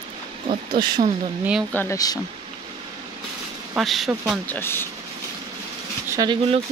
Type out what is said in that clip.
কত সুন্দর new collection, 550। শাড়িগুলো।